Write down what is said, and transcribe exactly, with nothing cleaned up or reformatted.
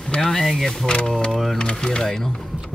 Ja, jeg er på nummer fire, jeg nå.